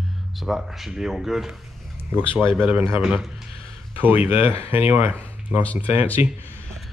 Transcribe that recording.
So that should be all good. Looks way better than having a pulley there anyway. Nice and fancy.